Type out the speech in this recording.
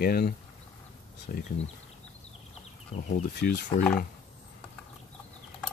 Again, so you can, I'll hold the fuse for you.